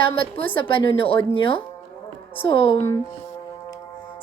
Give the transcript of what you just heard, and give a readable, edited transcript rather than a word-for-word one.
Salamat po sa panunood nyo. So,